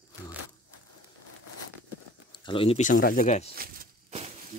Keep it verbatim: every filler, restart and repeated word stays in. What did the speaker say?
Nah. Kalau ini pisang raja guys.